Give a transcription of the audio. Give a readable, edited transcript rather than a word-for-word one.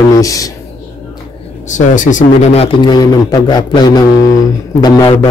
Varnish. So sisimulan natin ngayon ang pag-apply ng Damar.